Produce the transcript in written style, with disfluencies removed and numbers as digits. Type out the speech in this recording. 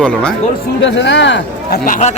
ভালো না? গরু স্যুট আছে না, আর পাকড়া।